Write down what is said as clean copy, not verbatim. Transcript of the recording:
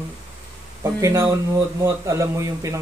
Pag pinaunod mo at alam mo yung pinang